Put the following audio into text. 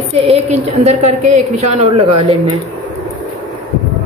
इसे 1 इंच अंदर करके एक निशान और लगा लेना है।